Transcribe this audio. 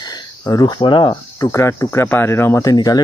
रुखबाट टुक्रा टुक्रा पारेर मात्रै निकाल्यो।